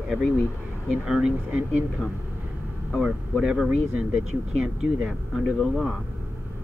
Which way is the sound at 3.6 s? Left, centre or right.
Centre.